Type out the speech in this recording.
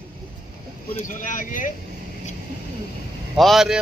Police वाले आ गए। अरे।